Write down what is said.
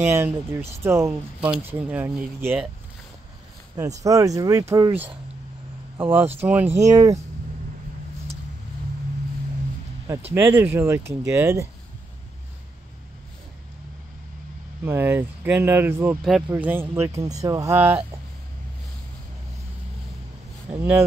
But there's still a bunch in there I need to get. Now, as far as the reapers, I lost one here. My tomatoes are looking good. My granddaughter's little peppers ain't looking so hot. Another